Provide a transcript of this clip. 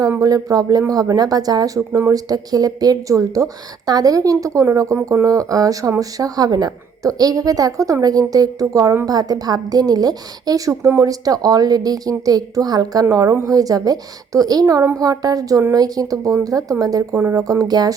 অম্বলের problem হবে না, বা যারা শুকনো মরিচটা খেলে পেট জ্বলতো তাদেরও কিন্তু কোনো রকম কোনো সমস্যা হবে না। তো এইভাবে দেখো তোমরা কিন্তু একটু গরম ভাতে ভাপ দিয়ে নিলে এই শুকনো মরিচটা অলরেডি কিন্তু একটু হালকা নরম হয়ে যাবে। তো এই নরম হওয়াটার জন্যই কিন্তু বন্ধুরা তোমাদের কোনো রকম গ্যাস